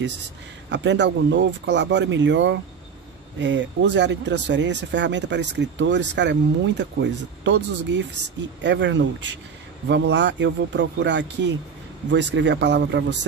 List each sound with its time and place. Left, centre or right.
0.7 s speech: right